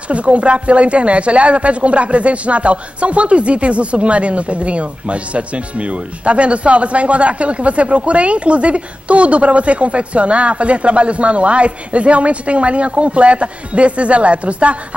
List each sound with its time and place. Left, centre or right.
0.1 s speech: right